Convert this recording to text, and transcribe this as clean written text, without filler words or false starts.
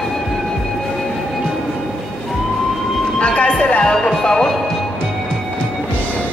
Acá a este lado, por favor.